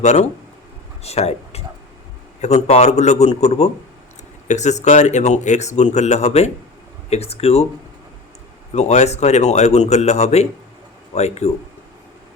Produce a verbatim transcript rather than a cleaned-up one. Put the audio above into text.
বারো ষাট। এখন পাওয়ারগুলো গুণ করব। এক্স স্কোয়ার এবং এক্স গুণ করলে হবে এক্স কিউব এবং ওয়াই স্কোয়ার এবং ওয়াই গুণ করলে হবে ওয়াই কিউব।